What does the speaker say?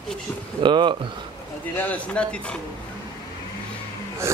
Oh.